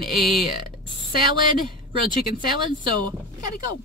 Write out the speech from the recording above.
A salad, grilled chicken salad, so I gotta go.